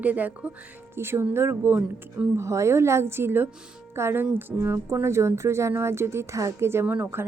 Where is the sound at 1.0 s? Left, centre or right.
Right.